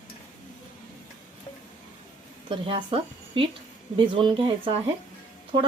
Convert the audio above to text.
तर हे असं पीठ भिजवून घ्यायचं आहे. थोडं.